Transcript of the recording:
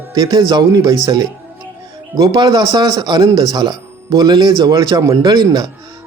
तेथे जाऊनी बैसले. गोपाळदासास आनंद झाला. बोलले जवळच्या मंडळींना.